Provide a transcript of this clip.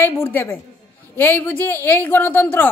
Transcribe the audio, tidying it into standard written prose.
Vote দেবে। এই বুঝি এই গণতন্ত্র।